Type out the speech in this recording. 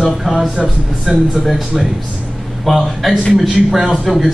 Self-concepts and descendants of ex-slaves. While ex-Female Chief Brown still gets